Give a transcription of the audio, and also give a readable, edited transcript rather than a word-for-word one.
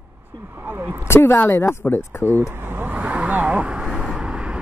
Tooth Alley. Tooth Alley, that's what it's called. Now.